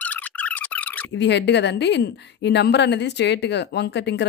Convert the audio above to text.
ఇది హెడ్ కదండి. ఈ నంబర్ అనేది స్ట్రేట్గా వంక టింకర.